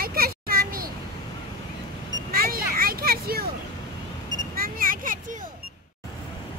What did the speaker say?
I catch mommy. Mommy, I catch you. Mommy, I catch you.